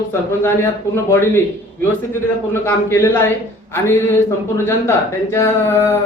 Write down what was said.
सरपंच आणि या पूर्ण बॉडीने व्यवस्थितरित्या पूर्ण काम केलेलं आहे आणि संपूर्ण जनता त्यांच्या.